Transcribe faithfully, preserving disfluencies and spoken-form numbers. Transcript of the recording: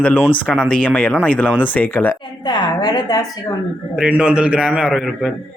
இந்த லோன்ஸ்க்கான அந்த இஎம்ஐ எல்லாம் நான் இதில் வந்து சேர்க்கலை. ఎంత వేరే జాస్తిగా ఉంది ఇప్పుడు. రెండు వందల గ్రామే అరవై రూపాయలు.